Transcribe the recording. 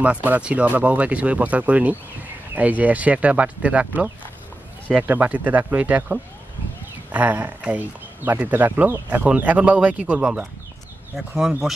মাছ মারা ছিল, আমরা বাবু ভাইকে সেভাবে প্রচার করিনি। এই যে সে একটা বাটিতে রাখলো, সে একটা বাটিতে রাখলো এটা এখন, হ্যাঁ এই বাটিতে রাখলো। এখন বাবু ভাই কি করবো আমরা? এখন?